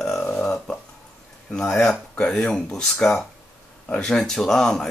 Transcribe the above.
Na época iam buscar a gente lá na